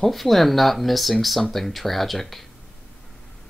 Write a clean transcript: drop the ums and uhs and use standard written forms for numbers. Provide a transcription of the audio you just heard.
Hopefully I'm not missing something tragic.